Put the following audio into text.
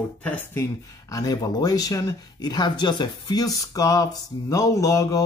Testing and evaluation. It has just a few scuffs, no logo.